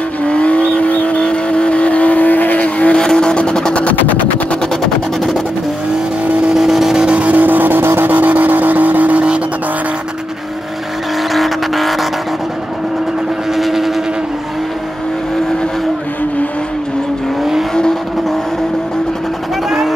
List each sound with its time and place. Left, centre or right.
0.2 s vehicle: left
3.0 s vehicle: centre
3.8 s music: left
6.5 s vehicle: centre
7.1 s vehicle: right
7.4 s vehicle: right
8.1 s a sound: right
11.3 s vehicle: centre
13.6 s vehicle: centre
17.4 s vehicle: centre